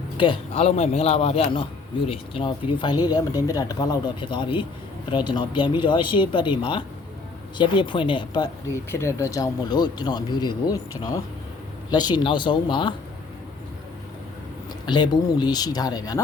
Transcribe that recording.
ကဲအားလုံးပဲမင်္ဂလာပါဗျနော်မျိုးတွေကျွန်တော်ဗီဒီယိုဖိုင်လေးတွေမတင်ပြတာတစ်ပတ်လောက်တော့ဖြစ်သွားပြီ။အဲ့တော့ကျွန်တော်ပြန်ပြီးတော့ရှေ့ပတ်တွေမှာရက်ပြစ်ဖွင့်တဲ့အပတ်တွေဖြစ်တဲ့အတွက်ကြောင့်မို့လို့ကျွန်တော်အမျိုးတွေကိုကျွန်တော်လက်ရှိနောက်ဆုံးမှာအလဲပူးမှုလေးရှိထားတယ်ဗျာနော်။